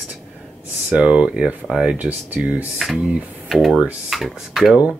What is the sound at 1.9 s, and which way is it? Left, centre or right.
Speech, right.